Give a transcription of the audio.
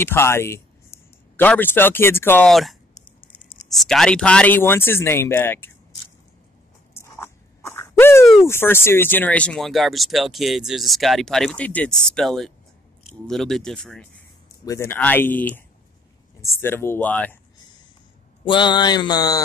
Pottie. Garbage Pail Kids called. Scotti Pottie wants his name back. Woo! First series Generation 1 Garbage Pail Kids. There's a Scotti Pottie, but they did spell it a little bit different with an IE instead of a Y. Well, I'm